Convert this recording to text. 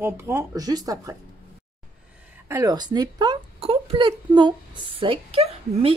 Reprend juste après. Alors, ce n'est pas complètement sec, mais